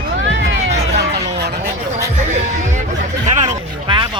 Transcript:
ทำสโลว์นะเนี่ย ได้ป่ะลูกป้าบอก